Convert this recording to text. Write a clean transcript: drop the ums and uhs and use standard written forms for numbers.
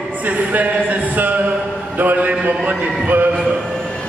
Ses frères et sœurs dans les moments d'épreuve.